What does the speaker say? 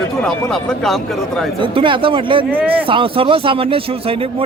इथून आपण आपलं काम करत राहायचं. तुम्ही आता म्हटले सर्वसामान्य शिवसैनिक.